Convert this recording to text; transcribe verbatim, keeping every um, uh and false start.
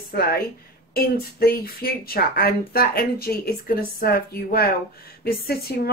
Into the future, and that energy is gonna serve you well. You're sitting